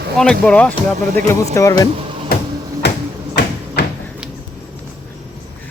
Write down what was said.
অনেক বড়, আসলে আপনারা দেখলে বুঝতে পারবেন।